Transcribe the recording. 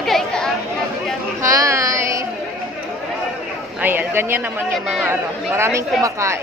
Hi! Ayan, ganyan naman yung mga ano, maraming kumakain.